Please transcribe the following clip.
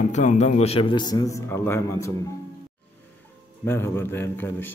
Kanalından ulaşabilirsiniz. Allah'a emanet olun. Merhaba değerli kardeşlerim.